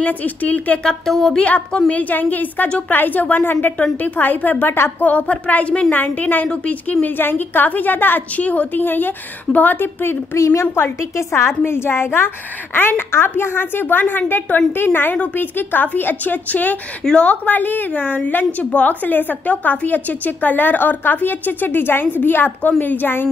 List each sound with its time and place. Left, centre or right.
0.0 s a woman's voice: left
0.8 s speech: centre
1.9 s a woman's voice: left
5.0 s a woman's voice: left
7.2 s a woman's voice: left
10.3 s a woman's voice: left
10.7 s a woman's voice: left
11.1 s a woman's voice: left
17.0 s a woman's voice: centre
17.5 s a woman's voice: left